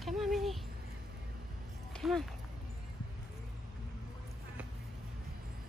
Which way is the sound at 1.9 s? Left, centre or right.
Centre.